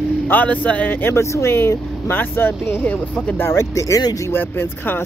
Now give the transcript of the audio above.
All of a sudden, in between my son being here with fucking directed energy weapons.